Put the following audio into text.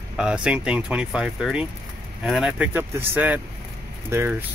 Same thing, 25, 30. And then I picked up this set. There's